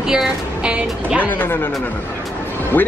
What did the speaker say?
Here and yeah. No. We